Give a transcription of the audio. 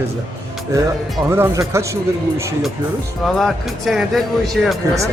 Ahmet amca, kaç yıldır bu işi yapıyoruz? Valla 40 senedir bu işi yapıyorum.